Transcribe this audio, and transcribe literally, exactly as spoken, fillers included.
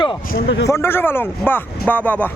পনেরোশো পালং। বাহ বাহ বাহ বাহ।